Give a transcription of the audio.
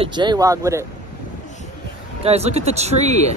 J-Wog with it. Guys, look at the tree.